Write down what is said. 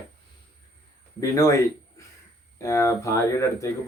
ബിനോയ് ഭാര്യയുടെ അടുത്തേക്ക്.